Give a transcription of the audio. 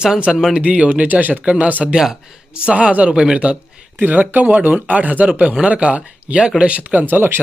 किसान सन्मान निधी योजनेच्या शेतकऱ्यांना सध्या 6,000 रुपये मिळतात. ती रक्कम वाढवून 8,000 रुपये होणार का, याकडे शेतकऱ्यांचं लक्ष.